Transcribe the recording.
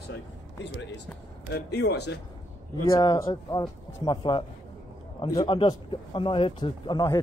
So, it is what it is. Are you alright, sir? Yeah, it's my flat. I'm not here.